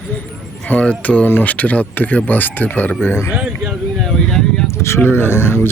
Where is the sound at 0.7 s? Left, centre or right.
Left.